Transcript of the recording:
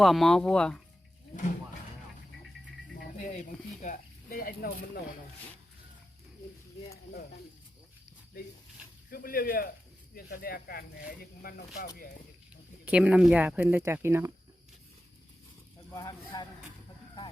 วหมอวัว เนี่ยบางทีก็ได้ไอ้โนมันโนเนาะ ได้คือมันเรียกว่าแสดงอาการเนี่ยยังมันนเฝ้าเวีย เข็มน้ำยาเพิ่นเด้อจ้ะพี่น้อง มันบ่ให้มันคายมันเขาที่ค่าย